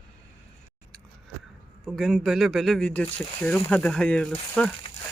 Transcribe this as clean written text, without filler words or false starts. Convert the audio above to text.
Bugün böyle böyle video çekiyorum. Hadi hayırlısı.